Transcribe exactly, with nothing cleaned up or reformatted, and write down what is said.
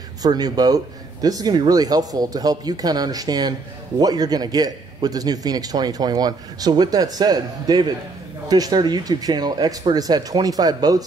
For a new boat. This is gonna be really helpful to help you kinda understand what you're gonna get with this new Phoenix twenty twenty-one. So with that said, David, Fish thirty YouTube channel, expert has had twenty-five boats.